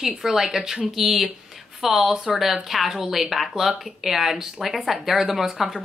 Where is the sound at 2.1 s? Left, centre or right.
Right.